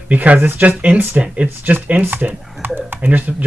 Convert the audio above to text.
Because it's just instant. It's just instant. And you're